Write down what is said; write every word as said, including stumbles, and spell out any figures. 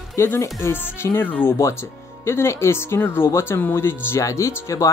یه دونه skin رباته، یه دونه skin ربات mode جدید که با.